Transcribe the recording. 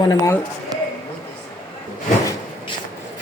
মানে মাল।